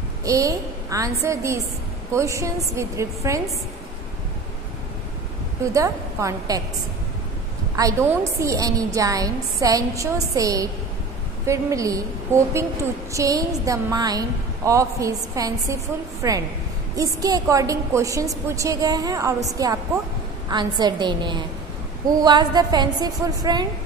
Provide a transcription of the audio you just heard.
A. Answer these questions with reference to the context. I don't see any giant, Sancho said firmly, hoping to change the mind of his fanciful friend. इसके according questions पूछे गए हैं और उसके आपको answer देने हैं। Who was the fanciful friend?